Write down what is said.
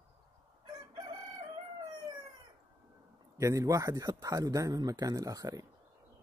يعني الواحد يحط حاله دائما مكان الآخرين.